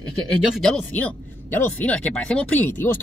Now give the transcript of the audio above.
Es que yo alucino, es que parecemos primitivos.